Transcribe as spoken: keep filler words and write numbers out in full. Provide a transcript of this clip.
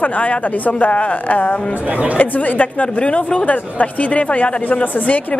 Van, ah ja, dat is omdat... Um, en zo, dat ik naar Bruno vroeg, dat dacht iedereen van ja, dat is omdat ze zeker